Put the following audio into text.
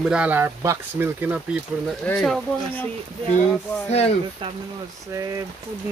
With all our box milk, you know, people. You know, hey. Himself.